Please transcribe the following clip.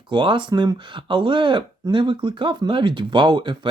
Класним, але не викликав навіть вау-ефекту.